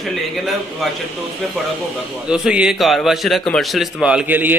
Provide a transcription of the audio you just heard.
लेंगे ना वाशर तो उसमें फ़र्क होगा। दोस्तों ये कार वाशर है कमर्शियल इस्तेमाल के लिए।